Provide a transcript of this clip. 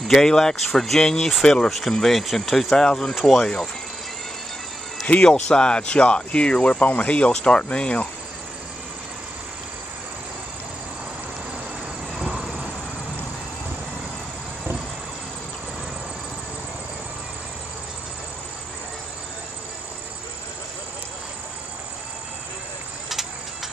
Galax, Virginia Fiddlers Convention 2012. Hillside shot here. We're up on the hill starting now.